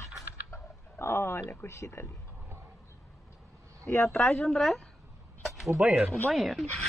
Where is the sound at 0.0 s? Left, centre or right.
Left.